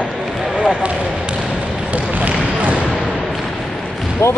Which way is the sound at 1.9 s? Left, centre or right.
Right.